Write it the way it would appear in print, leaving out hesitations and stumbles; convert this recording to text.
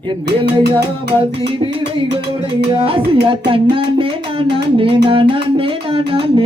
என் வேலையா வதி வீடை கோடையா. ஆசியா தன்னானே நானே நானே நானே.